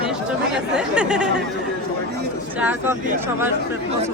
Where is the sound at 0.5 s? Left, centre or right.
Centre.